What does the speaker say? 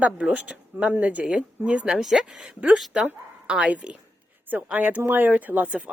Bluszcz, mam nadzieję, nie znam się. Bluszcz to ivy. So I admired lots of